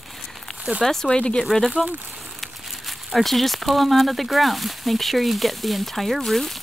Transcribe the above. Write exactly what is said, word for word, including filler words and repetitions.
The best way to get rid of them are to just pull them out of the ground. Make sure you get the entire root.